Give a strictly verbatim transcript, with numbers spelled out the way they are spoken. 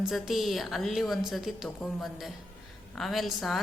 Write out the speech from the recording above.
ಒಂದು ಸತಿ ಅಲ್ಲಿ ಒಂದು ಸತಿ ತೊಗೊಂಬಂದೆ. ಆಮೇಲೆ ಸಾರು.